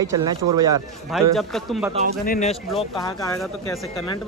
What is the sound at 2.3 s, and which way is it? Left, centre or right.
Speech, left.